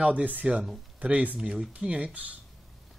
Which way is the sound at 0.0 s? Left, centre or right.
Right.